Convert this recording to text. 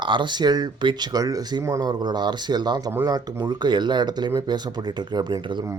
அரசியல் பேச்சுக்கள், சீமான் அவர்களோட அரசியல் தான் தமிழ்நாட்டு முழுக்க எல்லா இடத்துலையுமே பேசப்பட்டுட்டு இருக்கு அப்படின்றது.